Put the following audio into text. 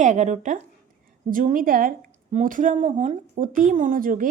11টা। জমিদার মথুরামোহন অতি মনোযোগে।